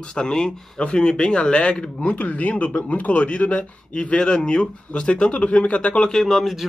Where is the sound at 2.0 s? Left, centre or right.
Left.